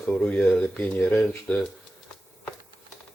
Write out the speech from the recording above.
Preferuję lepienie ręczne.